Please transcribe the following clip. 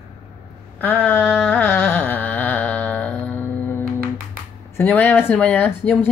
Ah. Senyum aja, Mas, senyum aja. Senyum.